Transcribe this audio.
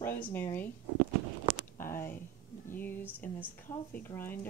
Rosemary I used in this coffee grinder.